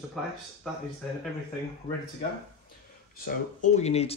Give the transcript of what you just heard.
Place, that is then everything ready to go. So all you need to